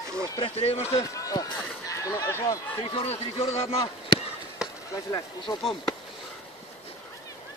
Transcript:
Þú sprettur yfir, manstu? Já. Svona, og svo, 3 fjórðu, 3 fjórðu þarna. Glæsilegt, og svo búmm.